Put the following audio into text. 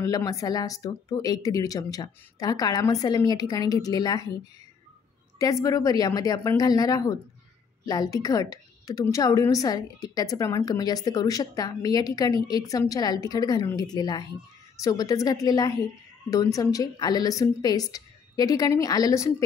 मसाला असतो तो 1 ते 1.5 चमचा. तर हा काळा मसाला मी या ठिकाणी घेतलेला आहे. त्याचबरोबर यामध्ये आपण घालणार आहोत लाल तिखट. तर तुमच्या आवडीनुसार तिखटाचं प्रमाण कमी जास्त करू शकता. मी या ठिकाणी 1 चमचा लाल तिखट घालून घेतलेला आहे. सोबतच घातलेला आहे 2 चमचे आलं लसूण पेस्ट. या ठिकाणी मी आलं लसूण